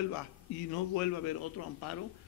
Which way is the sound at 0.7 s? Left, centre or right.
Left.